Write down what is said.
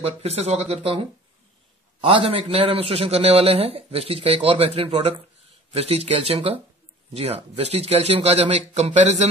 बार फिर से स्वागत करता हूं। आज हम एक नया डेमोन्स्ट्रेशन करने वाले हैं वेस्टीज का एक और बेहतरीन product Vestige calcium का। जी हाँ, वेस्टीज कैल्शियम का आज हम एक कंपैरिजन।